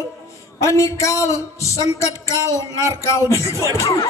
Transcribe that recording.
अनिकाल, संकटकाल, ङारकाल।